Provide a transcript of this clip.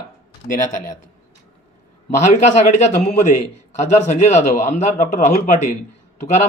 देण्यात आल्यात. महाविकास आघाडीच्या तंबूमध्ये खासदार संजय जाधव, आमदार डॉक्टर राहुल पाटील, तुकाराम.